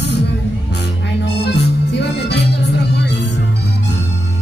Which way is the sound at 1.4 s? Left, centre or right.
Left.